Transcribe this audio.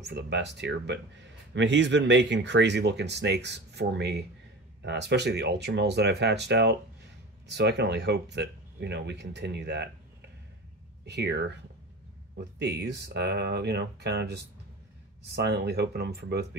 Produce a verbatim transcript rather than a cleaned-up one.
For the best here, but I mean, he's been making crazy looking snakes for me, uh, especially the Ultramels that I've hatched out. So I can only hope that, you know, we continue that here with these, uh, you know, kind of just silently hoping them for both.